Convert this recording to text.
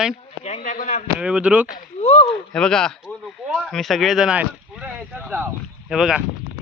नवे बुद्रुक. हे बघा, आम्ही सगळेजण आहेत. हे बघा.